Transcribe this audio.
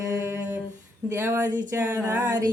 देवाजीच्या दारी.